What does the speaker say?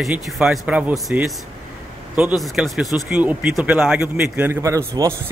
A gente faz para vocês, todas aquelas pessoas que optam pela Águia Automecânica para os vossos.